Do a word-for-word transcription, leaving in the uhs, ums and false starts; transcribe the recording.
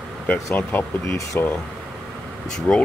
that's on top of this, uh, this roller.